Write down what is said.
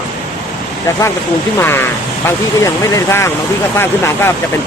จะสร้างเป็นปูนขึ้นมา บางที่ก็ยังไม่ได้สร้าง บางที่ก็สร้างขึ้นมาก็จะเป็น